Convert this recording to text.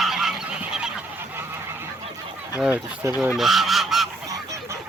Evet, işte böyle.